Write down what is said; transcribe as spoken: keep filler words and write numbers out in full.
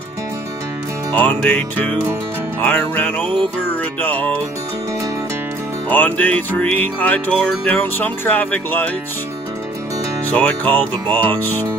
On day two, I ran over a dog. On day three, I tore down some traffic lights. So I called the boss.